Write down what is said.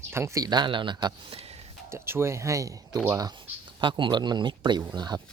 ทั้ง 4 ด้านแล้วนะครับ จะช่วยให้ตัวผ้าคลุมรถมันไม่ปลิวนะครับ